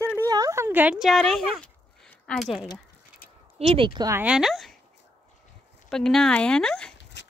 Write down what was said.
जल्दी आओ, हम घर जा रहे हैं। आ जाएगा। ये देखो आया ना पगना, आया ना।